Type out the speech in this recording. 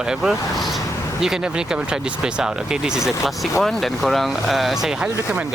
Whatever, you can definitely come and try this place out. Okay, this is a classic one dan korang, saya highly recommend.